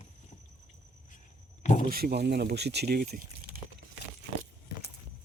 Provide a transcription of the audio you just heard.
বসি বান্ধে না, বসি ছিঁড়ে গেছে।